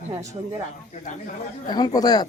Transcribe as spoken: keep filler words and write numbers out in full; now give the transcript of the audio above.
হ্যাঁ, সন্ধ্যের আগে। এখন কোথায় আছে?